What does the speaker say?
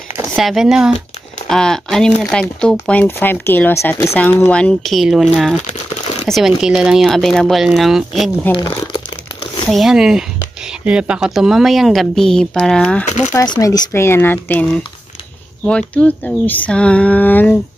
7 na, anim na tag 2.5 kilos at isang 1 kilo na. Kasi 1 kilo lang yung available ng egg nila. So, yan. Lulupa ko ito mamayang gabi para bukas may display na natin. Worth 2,000.